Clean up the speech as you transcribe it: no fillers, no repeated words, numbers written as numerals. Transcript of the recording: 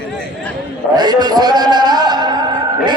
రైతు సోదరులారా.